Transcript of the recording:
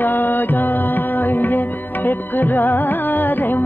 आ जाइए इकरार।